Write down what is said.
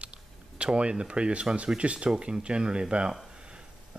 toy in the previous one, so we're just talking generally about